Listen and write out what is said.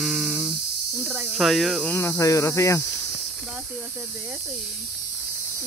Un rayo. Una radiografía. Va, sí, va a ser de eso y.